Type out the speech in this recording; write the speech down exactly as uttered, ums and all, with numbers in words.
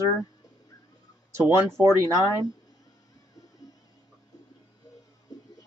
To one forty-nine.